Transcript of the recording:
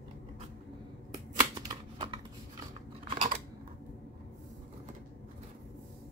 (no speech)